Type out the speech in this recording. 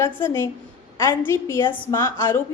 Drugs અને એનડીપીએસમાં આરોપી.